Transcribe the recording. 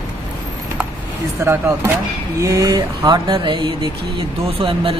इस तरह का होता है। ये हार्डनर है, ये देखिए, ये 200 ml।